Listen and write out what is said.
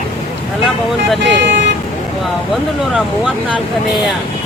ಕಲಾಭವನದಲ್ಲಿ 134ನೆಯ.